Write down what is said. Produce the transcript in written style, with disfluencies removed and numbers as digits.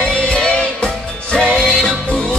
Train.